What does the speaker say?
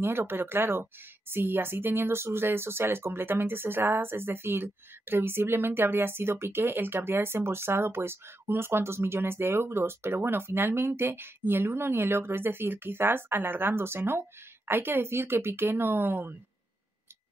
Pero claro, si así teniendo sus redes sociales completamente cerradas, es decir, previsiblemente habría sido Piqué el que habría desembolsado pues unos cuantos millones de euros, pero bueno, finalmente ni el uno ni el otro, es decir, quizás alargándose, ¿no? Hay que decir que Piqué no.